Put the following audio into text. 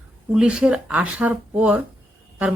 পুলিশের আসার পর তার।